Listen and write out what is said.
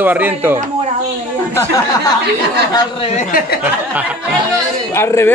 Barriento. Enamorado de ella. Al revés. Al revés.